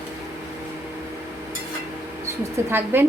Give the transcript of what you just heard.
সুস্থ থাকবেন।